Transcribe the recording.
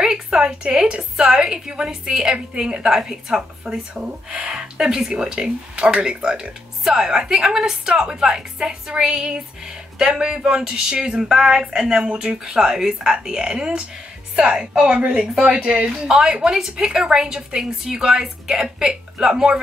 Excited. So if you want to see everything that I picked up for this haul, then please keep watching. I'm really excited. So I think I'm going to start with like accessories, then move on to shoes and bags, and then we'll do clothes at the end. So, oh, I'm really excited. I wanted to pick a range of things so you guys get a bit like more of